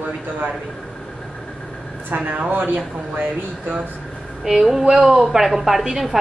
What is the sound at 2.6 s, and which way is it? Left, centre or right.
Speech, right.